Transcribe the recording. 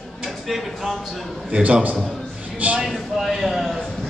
That's David Thompson. David Thompson. Do you mind if I